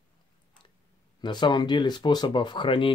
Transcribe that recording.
На самом деле способов хранения